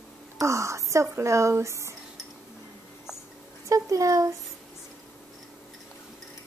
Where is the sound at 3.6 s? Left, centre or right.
Right.